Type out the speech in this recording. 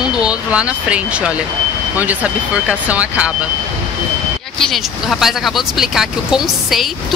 Um do outro lá na frente, olha, onde essa bifurcação acaba. E aqui, gente, o rapaz acabou de explicar que o conceito